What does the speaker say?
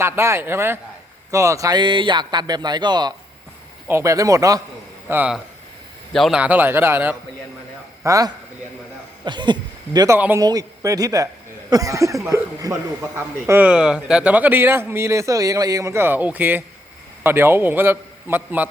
ตัดได้ใช่ไหม ได้ ก็ใครอยากตัดแบบไหนก็ออกแบบได้หมดเนาะ ยาวหนาเท่าไหร่ก็ได้นะครับ เราไปเรียนมาแล้ว ฮะ เราไปเรียนมาแล้ว เดี๋ยวต้องเอามางงอีกเป็นอาทิตย์แหละ เออมาลูกมาคำอีก เออแต่มันก็ดีนะ มีเลเซอร์เองอะไรเองมันก็โอเค เดี๋ยวผมก็จะมา